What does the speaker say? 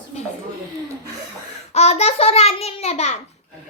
Ondan sonra annemle ben.